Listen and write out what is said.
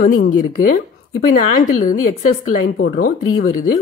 வந்து இங்கே இருக்கு. இப்போ இந்த ஆண்டில் இருந்து எக்ஸ்எஸ்க்கு லைன் போடுறோம், 3 வருது.